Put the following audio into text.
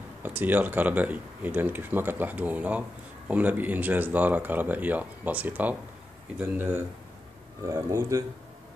التيار الكهربائي. إذا كيف ما كتلاحظوا هنا قمنا بإنجاز دارة كهربائية بسيطة. إذا عمود.